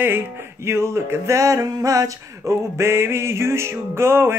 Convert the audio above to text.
You look that much, oh baby, you should go.